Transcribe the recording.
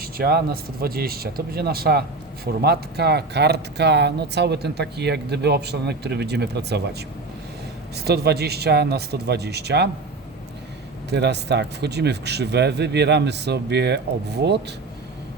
Na 120. To będzie nasza formatka, kartka, no cały ten taki jak gdyby obszar, na który będziemy pracować. 120 na 120. Teraz tak, wchodzimy w krzywe, wybieramy sobie obwód.